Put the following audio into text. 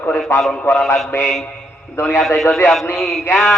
করে পালন করা লাগবে। দুনিয়াতে যদি আপনি জ্ঞান